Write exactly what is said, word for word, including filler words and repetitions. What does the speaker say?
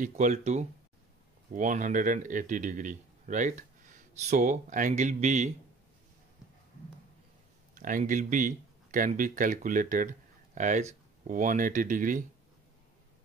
Equal to one hundred eighty degree, right? So angle B, angle B can be calculated as one eighty degree.